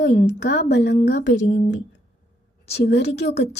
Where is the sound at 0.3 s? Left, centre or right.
Left.